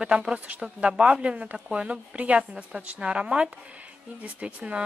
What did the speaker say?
Там просто что-то добавлено такое. Ну, приятный достаточно аромат. И действительно.